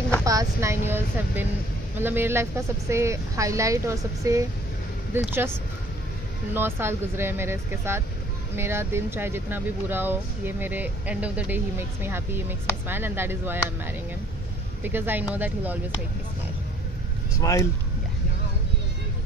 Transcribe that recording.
The past 9 years have been, मतलब मेरे life का सबसे हाईलाइट और सबसे दिलचस्प 9 साल गुजरे हैं मेरे इसके साथ। मेरा दिन चाहे जितना भी बुरा हो, ये मेरे end of the day he makes me happy, he makes me smile, and that is why I am marrying him, because I know that he'll always make me smile. Smile.